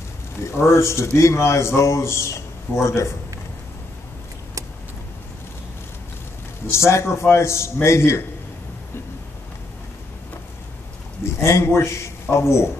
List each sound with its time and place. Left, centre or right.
0.5 s a man's voice: left
6.7 s a man's voice: left
11.4 s a man's voice: left